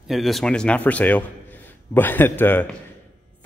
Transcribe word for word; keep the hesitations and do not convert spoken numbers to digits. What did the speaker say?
This one is not for sale, but uh,